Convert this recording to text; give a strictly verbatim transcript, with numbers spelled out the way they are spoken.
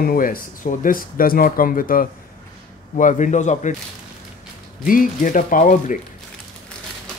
O S. So this does not come with a Windows operating. We get a power brick.